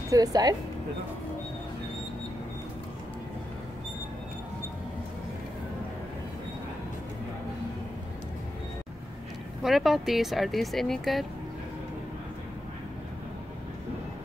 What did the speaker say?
To the side? What about these? Are these any good?